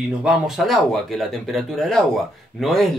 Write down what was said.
Nos vamos al agua, que la temperatura del agua no es